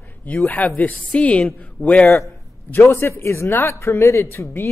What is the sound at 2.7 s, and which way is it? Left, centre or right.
A man's voice, left.